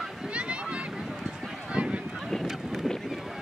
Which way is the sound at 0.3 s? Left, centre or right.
Right.